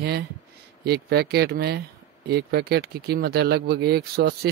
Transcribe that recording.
हैं। एक पैकेट में, एक पैकेट की कीमत है लगभग 180।